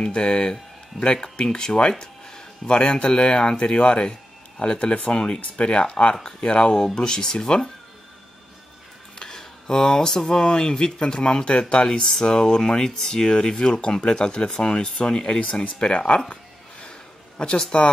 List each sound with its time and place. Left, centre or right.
0.0 s speech: left
7.0 s speech: left
9.2 s speech: left
17.4 s speech: left